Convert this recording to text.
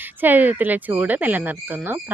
ശരീരത്തിലെ ചൂട് നിലനിർത്തുന്നു.